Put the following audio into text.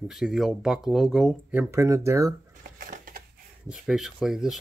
You can see the old Buck logo imprinted there. It's basically this.